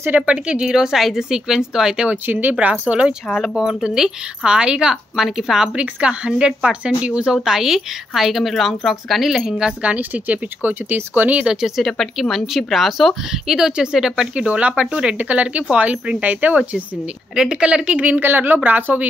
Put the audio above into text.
వచ్చేటప్పటికి 0 సైజు సీక్వెన్స్తో అయితే వచ్చింది బ్రాసోలో. చాలా బాగుంటుంది. హాయిగా మనకి ఫ్యాబ్రిక్స్గా 100% యూజ్ అవుతాయి. హాయిగా మీరు లాంగ్ ఫ్రాక్స్ కానీ లెహెంగాస్ కానీ స్టిచ్ చేయించుకోవచ్చు తీసుకొని. ఇది వచ్చేసేటప్పటికి మంచి బ్రాసో. ఇది వచ్చేసేటప్పటికి డోలా పట్టు, రెడ్ కలర్కి ఫాయిల్ ప్రింట్ అయితే వచ్చేసింది. రెడ్ కలర్కి గ్రీన్ కలర్లో బ్రాసో.